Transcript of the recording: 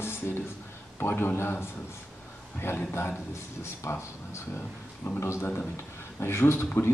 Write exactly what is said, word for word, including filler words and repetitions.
Seres pode olhar essas realidades, esses espaços, né? Isso é a luminosidade da mente. Mas justo por isso.